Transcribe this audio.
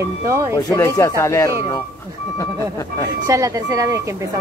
Pues yo le decía Salerno. Ya es la tercera vez que empezamos.